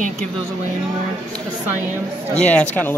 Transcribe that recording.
Can't give those away anymore. The Siam stuff. Yeah, it's gotten a